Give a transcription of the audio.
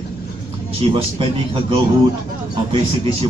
She was spending her girlhood, or basically she